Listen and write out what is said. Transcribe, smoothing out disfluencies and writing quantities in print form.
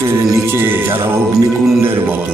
নিচে যারা অগ্নিকুণ্ডের মতো।